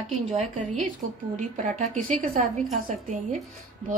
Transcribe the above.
के एंजॉय करिए इसको, पूरी पराठा किसी के साथ भी खा सकते हैं ये। बहुत।